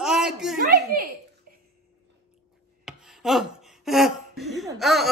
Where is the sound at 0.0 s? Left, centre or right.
Centre.